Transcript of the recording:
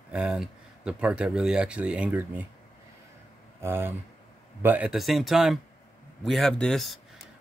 And the part that really actually angered me. But at the same time, we have this.